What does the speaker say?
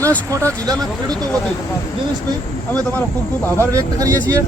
બનાસકાંઠા જિલ્લાના ખેડૂતો વતી દિનેશભાઈ, અમે તમારો ખૂબ ખૂબ આભાર વ્યક્ત કરીએ છીએ.